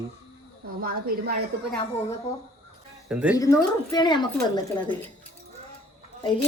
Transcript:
പെരുമഴയത്തിപ്പോ ഞാൻ പോകുമ്പോ എന്ത്? 200 റുപ്യാണ് നമുക്ക് വന്നിക്കണത്. അതിൽ.